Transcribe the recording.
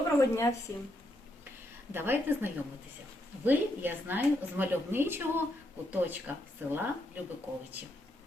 Доброго дня всім! Давайте знайомитися. Ви, я знаю, з мальовничого куточка села Любиковичі.